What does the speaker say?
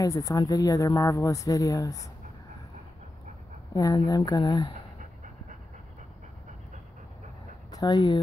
It's on video. They're marvelous videos. And I'm gonna tell you.